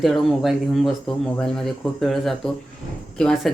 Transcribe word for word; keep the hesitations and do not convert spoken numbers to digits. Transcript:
तेवढं मोबाईल घेऊन बसतो, मोबाईलमध्ये खूप वेळ जातो किंवा.